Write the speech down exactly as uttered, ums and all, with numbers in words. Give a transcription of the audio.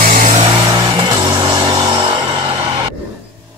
(no speech)